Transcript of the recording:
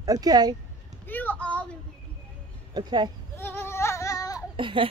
Okay. Do all the videos. Okay.